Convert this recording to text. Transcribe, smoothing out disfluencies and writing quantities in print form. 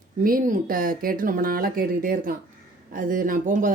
மீன் முட்டை கேட்டு ரொம்ப நாளாக கேட்டுக்கிட்டே இருக்கான். அது நான் போகும்போது.